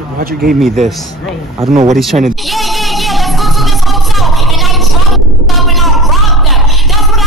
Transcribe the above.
Roger gave me this. I don't know what he's trying to Yeah, let's go to this hotel. And I drop up and I rob them. That's what